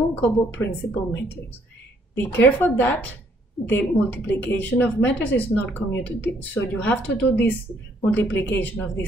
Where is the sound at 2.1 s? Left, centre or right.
Left.